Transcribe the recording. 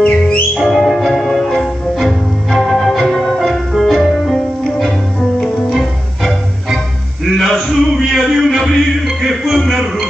La lluvia de un abril que fue una